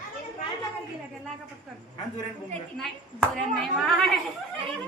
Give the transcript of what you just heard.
काय लागेल गेला ते लागा पटकन. नाही, जोऱ्यान नाही माय.